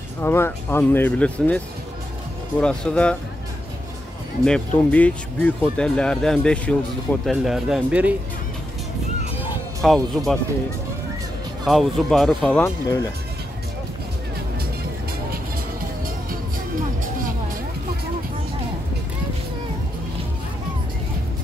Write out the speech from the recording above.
Ama anlayabilirsiniz. Burası da Neptune Beach, büyük otellerden, 5 yıldızlı otellerden biri. Havuzu, baseni, havuzu, barı falan böyle.